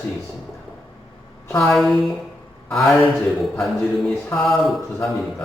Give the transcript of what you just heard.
있습니다. 파이 r 제곱 반지름이 4 루트 3이니까.